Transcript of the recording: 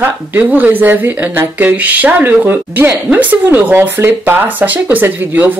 De vous réserver un accueil chaleureux. Bien, même si vous ne ronflez pas, sachez que cette vidéo vous